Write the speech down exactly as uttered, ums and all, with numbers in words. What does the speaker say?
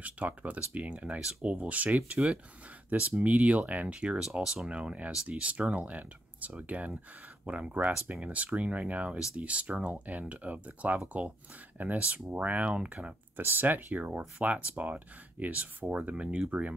We talked about this being a nice oval shape to it. This medial end here is also known as the sternal end. So again, what I'm grasping in the screen right now is the sternal end of the clavicle, and this round kind of facet here or flat spot is for the manubrium.